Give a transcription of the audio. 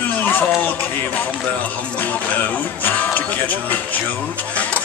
All came from their humble abodes to get a jolt.